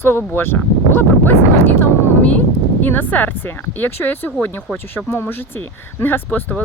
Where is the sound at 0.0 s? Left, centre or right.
Left.